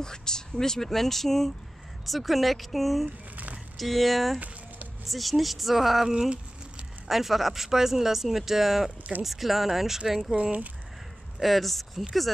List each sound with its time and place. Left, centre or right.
0.0 s speech: centre
11.3 s speech: centre